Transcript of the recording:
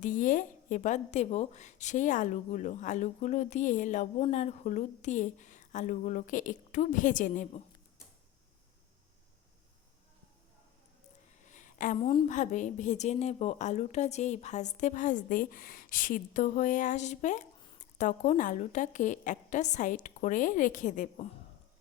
দিয়ে এবার দেব সেই আলুগুলো। আলুগুলো দিয়ে লবণ আর হলুদ দিয়ে আলুগুলোকে একটু ভেজে নেব। এমনভাবে ভেজে নেব আলুটা যেই ভাজতে ভাজতে সিদ্ধ হয়ে আসবে তখন আলুটাকে একটা সাইড করে রেখে দেব।